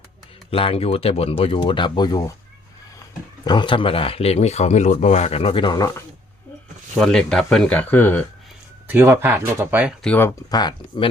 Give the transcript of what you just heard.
ลางอยู่แต่บนบ่อยู่ดับบ่อยู่ เอาธรรมดาเลขมีเขาไม่หลุดบ่ว่ากันเนาะพี่น้องเนาะ ส่วนเลขดับเพิ่นก็คือ ถือว่าพลาดลงต่อไป ถือว่าพลาดแม่น